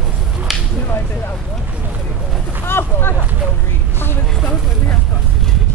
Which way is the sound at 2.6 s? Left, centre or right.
Left.